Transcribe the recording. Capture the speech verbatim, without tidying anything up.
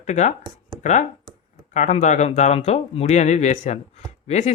కరెక్ట్గా ఇక్కడ కాటన్ దాగం దారంతో ముడి అనేది వేసాను. వేసి.